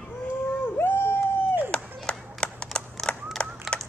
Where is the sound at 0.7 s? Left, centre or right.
Left.